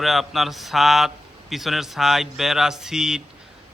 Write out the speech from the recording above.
আপনার ছাদ, পিছনের সাইড, বেড়া, সিট।